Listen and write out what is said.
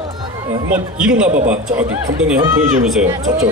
한번 일어나 봐봐. 저기 감독님 한번 보여줘 보세요. 저쪽.